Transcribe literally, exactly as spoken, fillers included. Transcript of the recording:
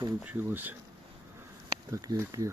Получилось таке, як я.